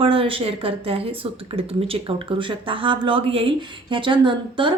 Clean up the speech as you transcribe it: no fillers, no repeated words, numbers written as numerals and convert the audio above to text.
पण शेअर करते आहे, सो तिकडे तुम्ही चेकआउट करू शकता. हा व्लॉग येईल ह्याच्यानंतर.